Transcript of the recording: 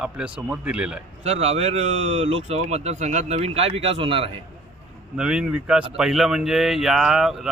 आपल्यासमोर दिलेला आहे. सर, रावेर लोकसभा मतदारसंघात नवीन काय विकास होणार आहे? नवीन विकास पहिला म्हणजे या.